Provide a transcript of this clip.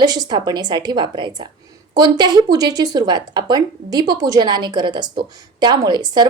कलश स्थापनेसाठी वापरायचा. कोणत्याही पूजेची सुरुवात आपण दीपपूजनाने करत असतो, त्यामुळे सर्व.